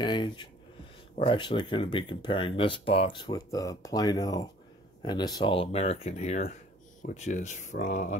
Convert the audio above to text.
Change. We're actually going to be comparing this box with the Plano and this All-American here, which is from